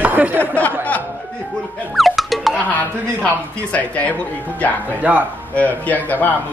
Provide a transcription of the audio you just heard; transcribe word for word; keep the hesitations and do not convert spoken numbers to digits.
พี่พูดเล่น อาหารที่พี่ทำพี่ใส่ใจให้พวกเองทุกอย่างเลย สุดยอด เออเพียงแต่ว่ามือ